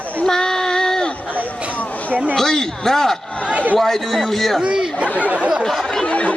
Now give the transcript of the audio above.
มา เฮ้ยนาค Why do you here?